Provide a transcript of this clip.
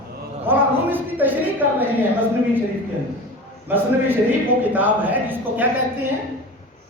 मौलाना room इसकी तशरीह कर रहे हैं मसनवी शरीफ के अंदर। मसनवी शरीफ वो किताब है जिसको क्या कहते हैं?